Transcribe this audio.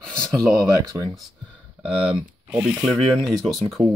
It's a lot of X-Wings. Hobby Klivian, he's got some cool